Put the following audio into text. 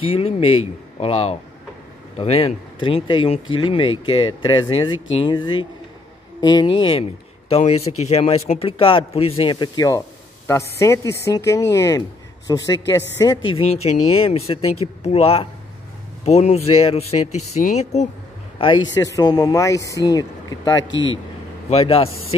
Kg. Olha lá, ó. Tá vendo? 31,5 kg, que é 315 NM. Então esse aqui já é mais complicado. Por exemplo, aqui, ó, tá 105 NM. Se você quer 120 NM, você tem que pular, pôr no 0, 105. Aí você soma mais 5, que tá aqui, vai dar.